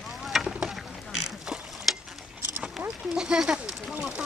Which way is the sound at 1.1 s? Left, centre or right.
Centre.